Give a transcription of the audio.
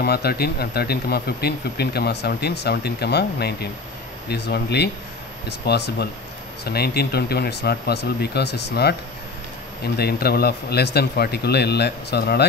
13 and 13, 15, 15, 17, 17, 19. This only is possible. So 19, 21 it's not possible because it's not in the interval of less than 40 குள்ள இல்லை. So அதனால்.